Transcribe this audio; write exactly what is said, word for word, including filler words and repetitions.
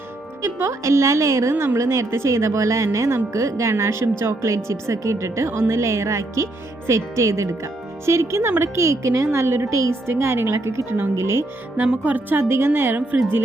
ഇപ്പോൾ എല്ലാ ലെയറും നമ്മൾ നേരത്തെ ചെയ്ത പോലെ തന്നെ നമുക്ക് ഗണാഷും ചോക്ലേറ്റ് ചിപ്സൊക്കെ ഇട്ടിട്ട് ഒന്ന് ലെയറാക്കി സെറ്റ് ചെയ്തെടുക്കാം. ശരിക്കും നമ്മുടെ കേക്കിന് നല്ലൊരു ടേസ്റ്റും കാര്യങ്ങളൊക്കെ കിട്ടണമെങ്കിൽ നമ്മൾ കുറച്ചധികം നേരം ഫ്രിഡ്ജിൽ.